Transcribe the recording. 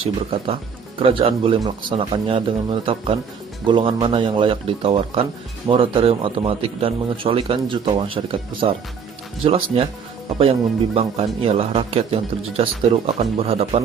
Berkata, kerajaan boleh melaksanakannya dengan menetapkan golongan mana yang layak ditawarkan moratorium automatik dan mengecualikan jutawan syarikat besar. Jelasnya, apa yang membimbangkan ialah rakyat yang terjejas teruk akan berhadapan.